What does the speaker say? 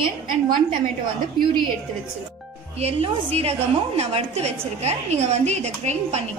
And 1 tomato வந்து பியூரி எடுத்து வச்சிருக்கேன். எல்லோ சீரகமும் நான் வறுத்து வச்சுருக்கேன். நீங்கள் வந்து இதை கிரைண்ட் பண்ணி.